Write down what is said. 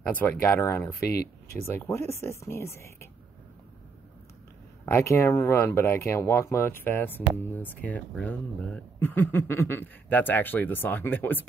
That's what got her on her feet. She's like, what is this music? I can't run, but I can't walk much faster than this can't run, but... That's actually the song that was